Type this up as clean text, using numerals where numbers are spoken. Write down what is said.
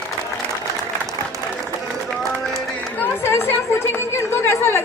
तो सर से हम पूछेंगे कि उनको कैसा लगा।